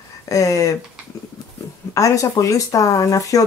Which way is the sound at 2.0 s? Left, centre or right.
Left.